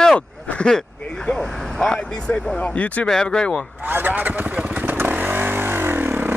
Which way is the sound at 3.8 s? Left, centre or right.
Right.